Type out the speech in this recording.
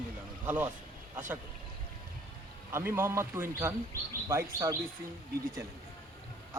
আলহামদুলিল্লাহ ভালো আছেন আশা করি। আমি Mohammad Tuhin Khan, bike servicing BD channel থেকে।